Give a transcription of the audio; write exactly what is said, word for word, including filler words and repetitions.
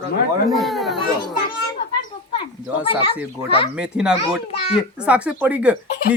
જો સાક્ષી ગોટા, મેથીના ગોટ. એ સાક્ષી પડી ગયો.